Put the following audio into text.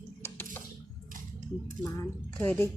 มาเคยได้